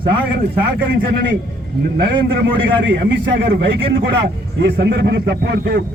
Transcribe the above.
సహకరించనని నరేంద్ర మోడీ గారి, అమిత్ షా గారి వైఖరిని కూడా ఈ సందర్భంగా తప్పుపడుతూ.